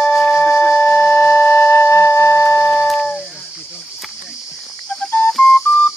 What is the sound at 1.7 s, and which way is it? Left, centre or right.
Music, left.